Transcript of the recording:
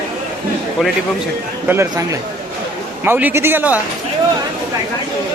Quality बघू शकता, colour चांगला आहे. माऊली, किती गेलो हा?